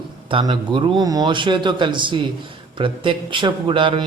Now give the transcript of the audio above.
తన గురువు మోషేతో కలిసి ప్రత్యక్షపు గుడారం.